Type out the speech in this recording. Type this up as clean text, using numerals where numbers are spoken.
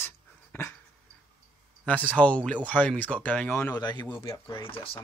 That's his whole little home he's got going on, although he will be upgraded at some